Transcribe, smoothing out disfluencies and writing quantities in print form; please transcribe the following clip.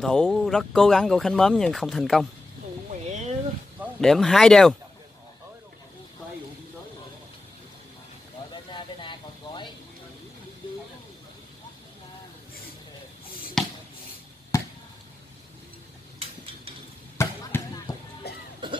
Thủ rất cố gắng của Khánh Mớm nhưng không thành công. Điểm 2 đều.